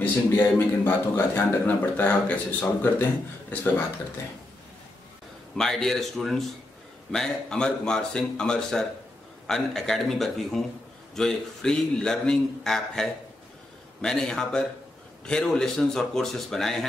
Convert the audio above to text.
Missing DI में किन बातों का ध्यान रखना पड़ता है और कैसे सॉल्व करते हैं, इस पर बात करते हैं। My dear students, मैं अमर कुमार सिंह अमर सर अनअकैडमी पर भी हूँ, जो एक free learning app है। मैंने यहाँ पर ढेरों लेसन्स और कोर्सेज बनाए हैं।